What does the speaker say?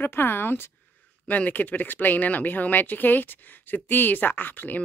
For £1 when the kids were explaining that we home educate. So these are absolutely